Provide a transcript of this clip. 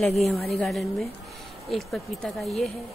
लगी हमारे गार्डन में। एक पपीता का ये है।